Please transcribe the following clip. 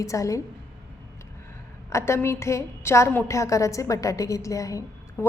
चालेल. आता मी इथे 4 मोठ्या आकाराचे बटाटे घेतले आहे.